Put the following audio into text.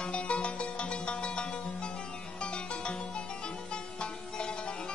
(no speech)